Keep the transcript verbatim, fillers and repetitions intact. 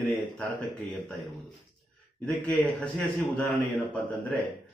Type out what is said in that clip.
ತಾರಕಕ್ಕೆ ಏರ್ತಾ ಇರುವುದು. ಇದಕ್ಕೆ ಹಸಿ ಹಸಿ ಉದಾಹರಣೆ ಏನಪ್ಪ ಅಂತಂದರೆ.